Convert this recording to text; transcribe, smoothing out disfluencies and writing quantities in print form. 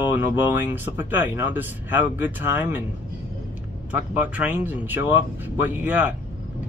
No bowling, stuff like that. You know, just have a good time and talk about trains and show off what you got.